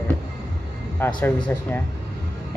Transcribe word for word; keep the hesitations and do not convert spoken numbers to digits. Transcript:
uh, services niya.